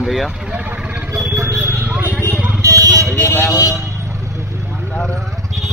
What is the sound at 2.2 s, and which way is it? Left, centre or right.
Vehicle, centre.